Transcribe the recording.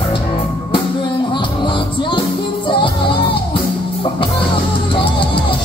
Wondering how much I can take. Oh, yeah.